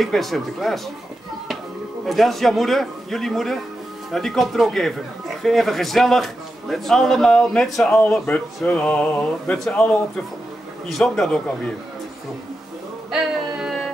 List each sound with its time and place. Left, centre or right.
0.0 s a man's voice: centre
2.0 s a man's voice: centre
8.7 s music: centre
10.9 s music: centre
13.1 s a sound: centre